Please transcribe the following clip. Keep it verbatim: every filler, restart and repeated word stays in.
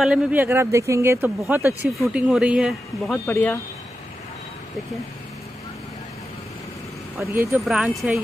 वाले में भी अगर आप देखेंगे तो बहुत अच्छी फ्रूटिंग हो रही है, बहुत बढ़िया। देखिए, और ये जो ब्रांच है।